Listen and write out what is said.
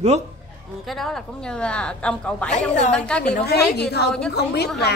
Rước. Cái đó là cũng như ông cậu Bảy ông đi bán cá đêm thấy gì thôi chứ không biết là.